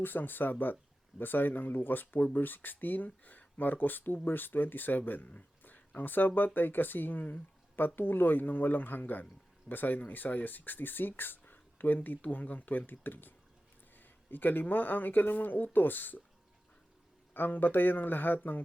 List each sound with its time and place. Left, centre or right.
0.0 s speech: left
17.3 s speech: left